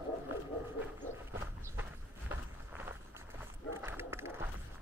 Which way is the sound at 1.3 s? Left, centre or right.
Centre.